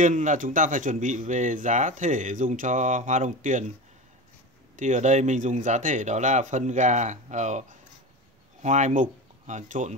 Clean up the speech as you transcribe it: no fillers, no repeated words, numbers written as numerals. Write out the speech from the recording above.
Tiên là chúng ta phải chuẩn bị về giá thể dùng cho hoa đồng tiền. Thì ở đây mình dùng giá thể đó là phân gà, hoai mục trộn.